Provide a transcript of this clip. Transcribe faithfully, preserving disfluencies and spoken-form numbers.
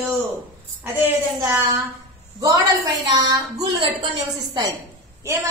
అదే విధంగా గోడల పైన గూళ్ళు కట్టుకొని నివసిస్తాయి. ఏమ?